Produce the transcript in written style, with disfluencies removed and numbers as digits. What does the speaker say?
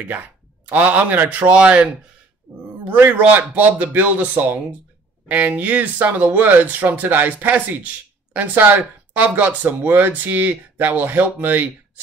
A go. I'm going to try and rewrite Bob the Builder song and use some of the words from today's passage. And so I've got some words here that will help me.